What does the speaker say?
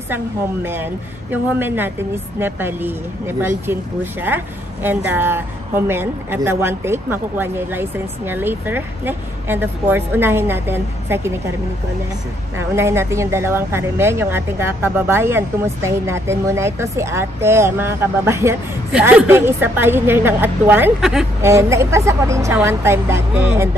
Isang homen. Yung homen natin is Nepali. Nepal gin po siya. And homen at one take. Makukuha niya yung license niya later. Ne? And of course, unahin natin sa kini Carmen Nicole. Unahin natin yung dalawang Karimen, yung ating kababayan. Kumustahin natin muna ito si ate, mga kababayan. Si ate is a pioneer ng Atwan. And naipasa ko rin siya one time dati. And